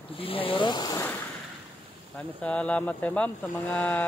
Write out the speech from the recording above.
Binya Euro. Maraming salamat sa ma'am sa mga